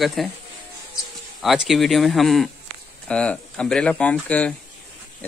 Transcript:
स्वागत है। आज के वीडियो में हम अम्ब्रेला पाम का।